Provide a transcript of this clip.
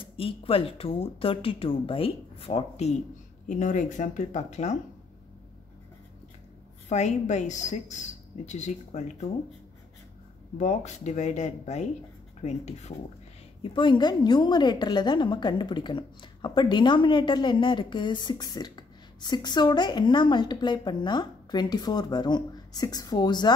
Equal to 32 by 40. இன்னொரு example பார்க்கலாம். 5 by 6 which is equal to box divided by 24. இப்போ இங்கே நியூமரேட்டரில் தான் நம்ம கண்டுபிடிக்கணும். அப்போ டினாமினேட்டரில் என்ன இருக்குது? 6 இருக்குது. 6ஓட என்ன மல்டிப்ளை பண்ணால் 24 வரும்? 6 4s.